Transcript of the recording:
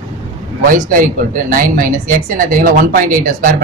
Y square equal to 9 minus x என்ன தெரியுங்களா? 1.8 square.